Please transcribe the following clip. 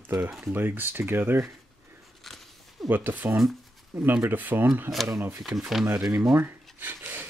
The legs together. What the phone number to phone. I don't know if you can phone that anymore.